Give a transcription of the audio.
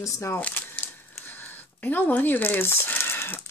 Now, I know a lot of you guys